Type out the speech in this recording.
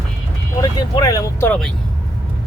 অনেকদিন পরে এলাম উত্তরা ভাই।